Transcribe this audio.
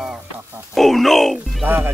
Oh no!